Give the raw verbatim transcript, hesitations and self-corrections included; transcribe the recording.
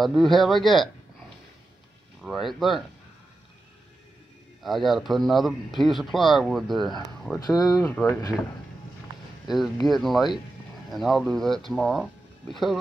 I do have a gap right there. I gotta put another piece of plywood there, which is right here. It's getting late, and I'll do that tomorrow because